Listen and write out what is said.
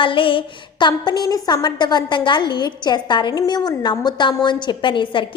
వాళ్ళే కంపెనీని సమర్థవంతంగా లీడ్ చేస్తారని మేము నమ్ముతాము అని చెప్పనేసరికి.